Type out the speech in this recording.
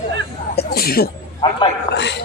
అట్లా.